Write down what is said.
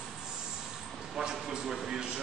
Хватит пользовать выезжать.